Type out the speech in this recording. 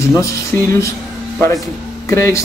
Os nossos filhos para que cresçam.